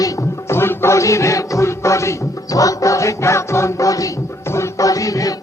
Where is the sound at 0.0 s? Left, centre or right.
Left.